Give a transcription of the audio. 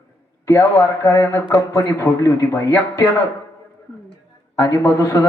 त्या वारकऱ्यानं कंपनी फोडली होती बाई एकट्यानं. आणि मधुसूदन.